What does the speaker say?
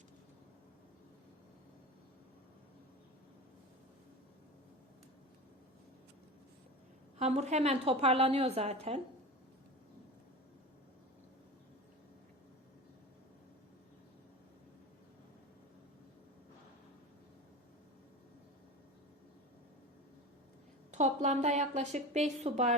Hamur hemen toparlanıyor zaten. Toplamda yaklaşık 5 su bardağı.